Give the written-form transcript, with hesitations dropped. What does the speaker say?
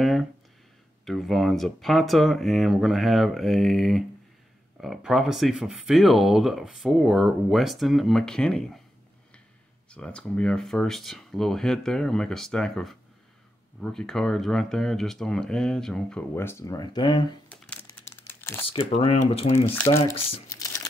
There. Duvan Zapata, and we're going to have a prophecy fulfilled for Weston McKennie. So that's going to be our first little hit there. We'll make a stack of rookie cards right there just on the edge, and we'll put Weston right there. We'll skip around between the stacks.